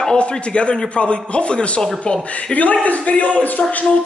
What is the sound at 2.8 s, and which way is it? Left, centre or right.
Speech, left.